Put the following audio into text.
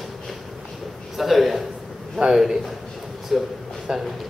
Started already ah? Not really. So Start already.